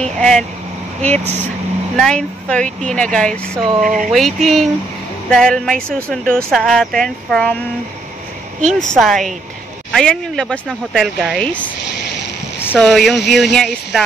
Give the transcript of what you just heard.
And it's 9:30 na, guys. So, waiting dahil may susundo sa atin from inside. Ayan yung labas ng hotel, guys. So, yung view niya is